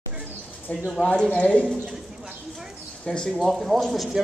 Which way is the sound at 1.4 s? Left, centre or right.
Left.